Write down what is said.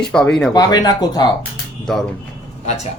পাবেই না। পাবে না কোথাও। দারুণ। আচ্ছা।